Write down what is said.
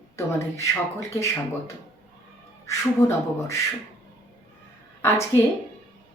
তোমাদের সকলকে স্বাগত। শুভ নববর্ষ। আজকে।